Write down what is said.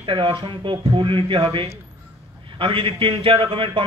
তাহলে অসংখ্য ফুল নিতে হবে। আমি যদি 3-4 রকমের।